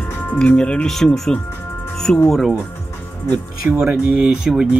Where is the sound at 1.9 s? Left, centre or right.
Centre.